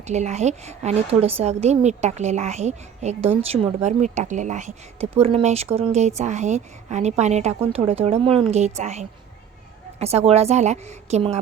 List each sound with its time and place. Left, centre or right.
0.1 s a woman's voice: right